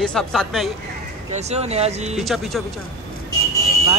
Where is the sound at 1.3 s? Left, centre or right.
Right.